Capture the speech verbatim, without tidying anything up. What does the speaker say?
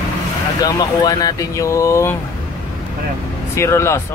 Hanggang makuha natin yung zero loss.